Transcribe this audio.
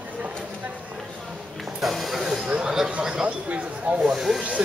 En haut à gauche,